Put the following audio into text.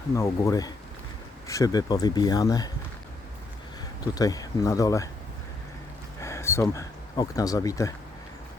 No u góry szyby powybijane. Tutaj na dole są okna zabite.